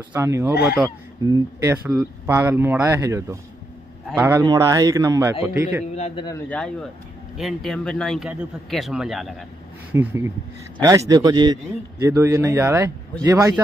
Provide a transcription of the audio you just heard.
गुस्सा नहीं हो, वो तो ऐसा पागल मोड़ा है जो तो पागल मोड़ा है एक नंबर को, ठीक है। एन टाइम पे नहीं कह दो फिर कैसे मजा लगा। गाइस देखो जी, ये दो जने जा रहे हैं। जी भाई साहब।